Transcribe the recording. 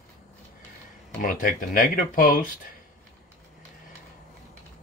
I'm going to take the negative post.